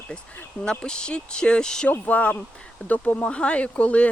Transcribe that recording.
Напишіть, що вам допомагає, коли.